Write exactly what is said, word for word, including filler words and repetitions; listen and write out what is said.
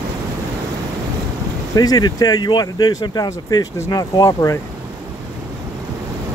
It's easy to tell you what to do. Sometimes the fish does not cooperate.